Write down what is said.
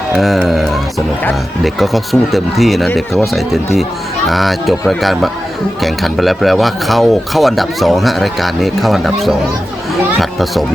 เออสนุกอ่ะเด็กก็เขาสู้เต็มที่นะ เด็กเขาก็ใส่เต็มที่ จบรายการมาแข่งขันไปแล้วแปลว่าเข้าอันดับ2ฮะรายการนี้เข้าอันดับ2ผลัดผสม